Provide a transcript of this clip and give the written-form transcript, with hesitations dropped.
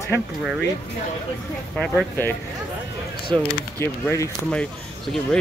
Temporary my birthday. So get ready for